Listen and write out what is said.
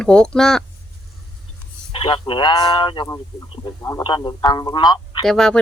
6เนาะ จักแล้วจักมันสิเป็นจั่งใดบ่ทันได้ตั้งเบิ่งเนาะ แต่ว่าเพิ่น